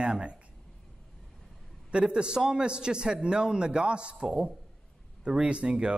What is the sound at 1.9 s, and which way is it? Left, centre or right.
A man's voice, right.